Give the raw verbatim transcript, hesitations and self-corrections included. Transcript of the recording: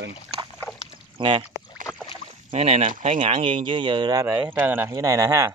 Nè, mấy này nè, thấy ngã nghiêng chứ giờ ra rễ hết trơn rồi nè, dưới này nè ha.